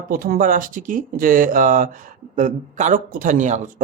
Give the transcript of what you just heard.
প্রথমবার আসছি কি যে কারক কোথা নিয়ে।